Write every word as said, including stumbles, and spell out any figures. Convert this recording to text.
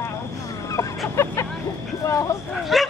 Well, hopefully.